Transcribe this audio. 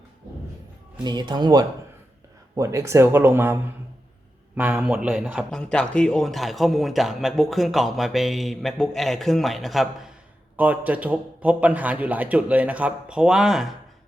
นี่ทั้ง Word Excel ก็ลงมาหมดเลยนะครับ หลังจากที่โอนถ่ายข้อมูลจาก MacBook เครื่องเก่ามาไป MacBook Air เครื่องใหม่นะครับ ก็จะพบปัญหาอยู่หลายจุดเลยนะครับ เพราะว่า